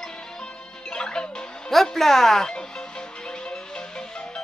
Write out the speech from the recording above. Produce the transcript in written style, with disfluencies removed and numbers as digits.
Hop là!